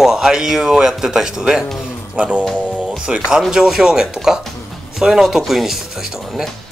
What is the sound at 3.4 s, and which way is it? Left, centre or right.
A man's voice, centre.